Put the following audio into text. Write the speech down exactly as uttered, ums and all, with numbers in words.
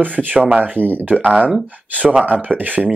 Le futur mari de Anne sera un peu efféminé.